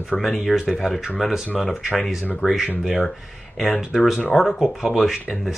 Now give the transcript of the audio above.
For many years, they've had a tremendous amount of Chinese immigration there. And there was an article published in the